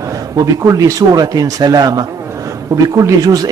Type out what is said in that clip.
وبكل سورة سلامة، وبكل جزء.